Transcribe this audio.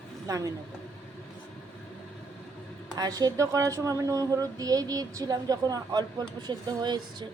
নামিয়ে নেব। আর সেদ্ধ করার সময় আমি নুন হলুদ দিয়েই দিয়েছিলাম, যখন অল্প অল্প সেদ্ধ হয়ে এসছে।